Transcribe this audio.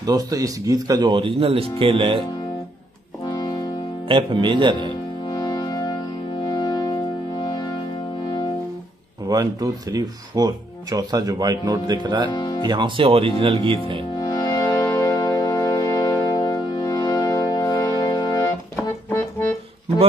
दोस्तों इस गीत का जो ओरिजिनल स्केल है एफ मेजर है। 1 2 3 4, चौथा जो वाइट नोट दिख रहा है यहाँ से ओरिजिनल गीत है।